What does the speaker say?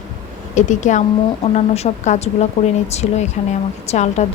এদিকে আম্মু অন্যান্য সব কাজগুলো করে নিচ্ছিল। এখানে আমাকে চালটা